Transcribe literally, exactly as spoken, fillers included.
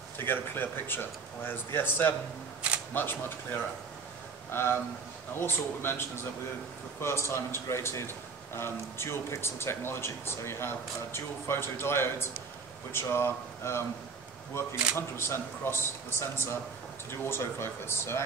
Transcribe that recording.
to get a clear picture, whereas the S seven, much, much clearer. Um, now also what we mentioned is that we have for the first time integrated um, dual pixel technology. So you have uh, dual photodiodes which are um, working a hundred percent across the sensor to do autofocus. So